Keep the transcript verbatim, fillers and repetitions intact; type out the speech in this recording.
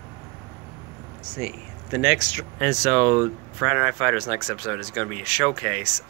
Let's see. The next, and so Friday Night Fighters next episode is gonna be a showcase.